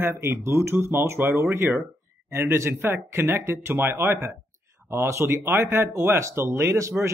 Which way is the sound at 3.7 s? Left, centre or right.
Right.